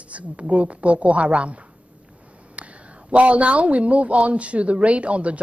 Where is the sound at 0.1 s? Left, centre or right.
Right.